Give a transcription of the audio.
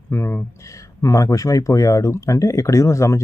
మనకు విషమైపోయాడు. అంటే ఇక్కడ యూనివర్స్ సంబంధించి.